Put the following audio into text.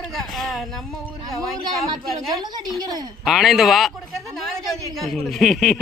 நம்ம ஊருக்கு வாங்கி சாப்பிட்டு பாருங்க. சொல்லுங்க நீங்களும். ஆனால் இந்த கொடுக்கறது நாகஜோதி அக்கா கொடுங்க.